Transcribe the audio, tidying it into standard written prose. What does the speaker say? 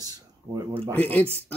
What about it's?